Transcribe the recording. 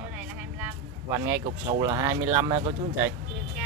Này là 25. Hoành ngay cục xù là 25 ha cô chú anh chị.